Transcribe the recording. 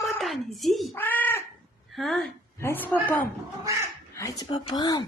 Matani, zi! Ha, hai să papăm! Hai să papăm!